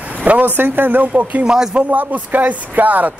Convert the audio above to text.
Para você entender um pouquinho mais, vamos lá buscar esse cara.